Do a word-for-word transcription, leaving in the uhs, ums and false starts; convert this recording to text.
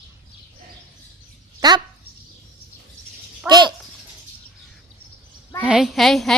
ກັບເກະ เฮ้ยเฮ้ยเฮ้ย.